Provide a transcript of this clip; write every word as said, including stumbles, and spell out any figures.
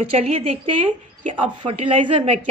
तो चलिए देखते हैं कि अब फर्टिलाइज़र मैं क्या।